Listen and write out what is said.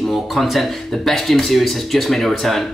More content. The Best Gym series has just made a return.